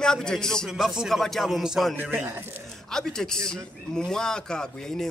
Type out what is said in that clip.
Abitex bafuuka batya ab'omukwano ne Reign? Abitex mu mwaka gwe yalina.